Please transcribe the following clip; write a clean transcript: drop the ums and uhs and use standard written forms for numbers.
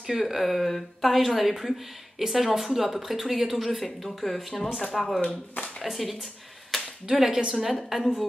Que pareil, j'en avais plus. Et ça, j'en fous dans à peu près tous les gâteaux que je fais. Donc finalement, ça part assez vite. De la cassonade à nouveau.